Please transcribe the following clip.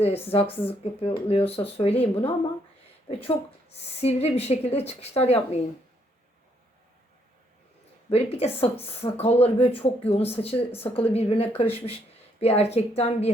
Size haksızlık yapılıyorsa söyleyin bunu ama böyle çok sivri bir şekilde çıkışlar yapmayın. Böyle bir de sakalları böyle çok yoğun, saçı sakalı birbirine karışmış bir erkekten bir